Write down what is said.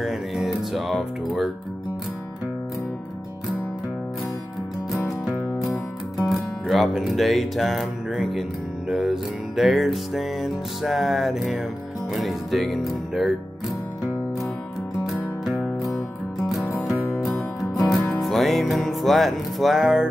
And it's off to work. Dropping daytime drinking, doesn't dare stand beside him when he's digging dirt. Flaming flattened flower.